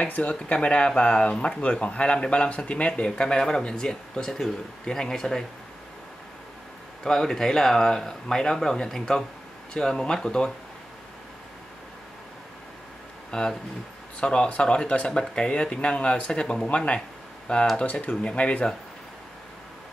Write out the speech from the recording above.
Cách giữa cái camera và mắt người khoảng 25 đến 35 cm để camera bắt đầu nhận diện. Tôi sẽ thử tiến hành ngay sau đây. Các bạn có thể thấy là máy đã bắt đầu nhận thành công trước mống mắt của tôi. Sau đó thì tôi sẽ bật cái tính năng xác thực bằng mống mắt này và tôi sẽ thử nghiệm ngay bây giờ.